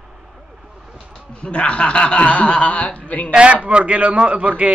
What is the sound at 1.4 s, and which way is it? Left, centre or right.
Speech, left.